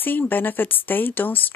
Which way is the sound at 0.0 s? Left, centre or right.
Left.